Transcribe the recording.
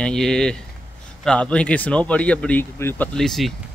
ये रात में कहीं स्नो पड़ी है बड़ी बड़ी पतली सी।